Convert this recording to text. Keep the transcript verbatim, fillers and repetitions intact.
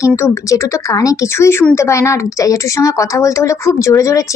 কিন্তু জেঠু তো কানে কিছুই শুনতে পায় না, আর জেঠুর সঙ্গে কথা বলতে হলে খুব জোরে জোরে।